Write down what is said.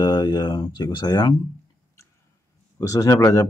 Yang cikgu sayang, khususnya pelajar.